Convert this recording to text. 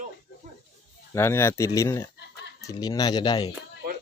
แล้วเนี่ยติดลิ้นเนี่ย ติดลิ้นน่าจะได้อยู่